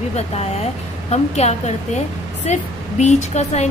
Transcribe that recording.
भी बताया है, हम क्या करते हैं, सिर्फ बीच का साइन।